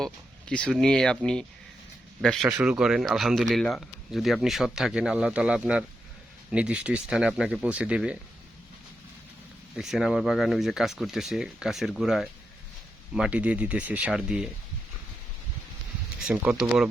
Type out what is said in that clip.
কিছু নিয়ে আপনি ব্যবসা শুরু করেন, আলহামদুলিল্লাহ যদি আপনি সৎ থাকেন আল্লাহ তাআলা আপনার নির্দিষ্ট স্থানে আপনাকে পৌঁছে দেবে। দেখছেন আমার বাগানে ওই যে কাজ করতেছে, গাছের গোড়ায় মাটি দিয়ে দিতেছে সার দিয়ে। দেখছেন কত বড়।